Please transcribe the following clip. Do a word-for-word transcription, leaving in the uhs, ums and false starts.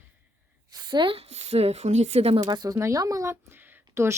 Все, з фунгіцидами вас ознайомила. Тож,